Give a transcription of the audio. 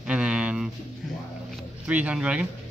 And then 3 Thunder Dragon.